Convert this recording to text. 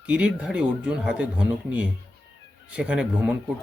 কিরীটধারী অর্জুন হাতে ধনুক নিয়ে সেখানে ভ্রমণ।